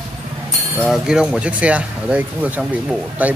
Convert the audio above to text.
Và ghi đông của chiếc xe ở đây cũng được trang bị bộ tay.